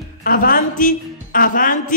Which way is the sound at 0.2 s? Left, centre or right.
Left.